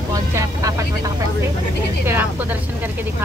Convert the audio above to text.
पहुँच जाए फटाफट फटाफट से, फिर आपको दर्शन करके दिखा।